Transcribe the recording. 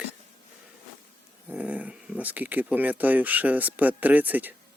Наскільки пам'ятаю, ШСП-30.